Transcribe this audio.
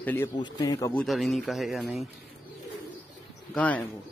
चलिए पूछते हैं कबूतर इन्हीं का है या नहीं। कहाँ है वो?